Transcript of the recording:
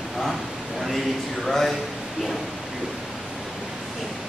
Huh? 180 to your right. Yeah. Beautiful.